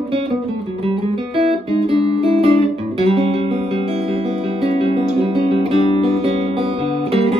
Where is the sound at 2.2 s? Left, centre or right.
Right.